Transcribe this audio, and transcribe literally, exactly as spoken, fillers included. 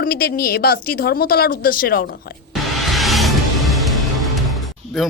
কর্মীদের নিয়ে বাসটি ধর্মতলার উদ্দেশ্যে রওনা হয়। দেখুন।